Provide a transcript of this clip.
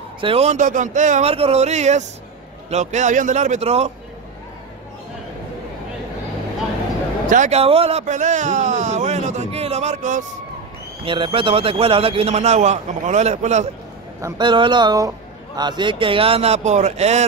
Segundo conteo a Marcos Rodríguez. Lo queda viendo el árbitro. Se acabó la pelea. Bueno, tranquilo, Marcos. Mi respeto para esta escuela, ¿verdad? Que viene Managua, como habló de la escuela San Pedro del Lago. Así que gana por R.